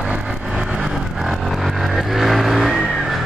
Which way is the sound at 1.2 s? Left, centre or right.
Centre.